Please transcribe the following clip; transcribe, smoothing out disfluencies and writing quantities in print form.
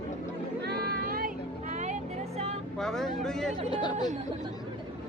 Hi hi, എന്ത് രസാ. വാവേ, ഇങ്ങോട്ട് നോക്കിയേ.